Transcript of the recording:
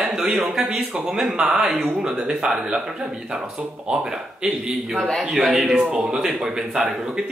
Io non capisco come mai uno deve fare della propria vita una soap opera. E lì io gli rispondo: te puoi pensare quello che ti